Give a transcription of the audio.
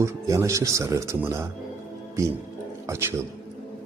Yanaşırsa rıhtımına, bin, açıl.